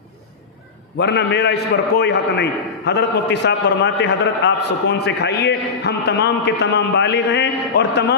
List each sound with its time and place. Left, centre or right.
0.9 s a man's voice: left